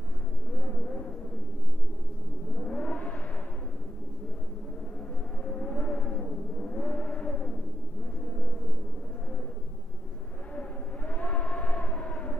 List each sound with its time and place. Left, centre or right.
0.6 s vehicle: left
2.6 s music: left
5.4 s vehicle: left
10.5 s civil defense siren: left